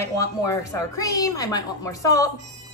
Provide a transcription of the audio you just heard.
I want more sour cream, I might want more salt.